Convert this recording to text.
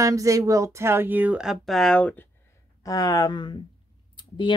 They will tell you about the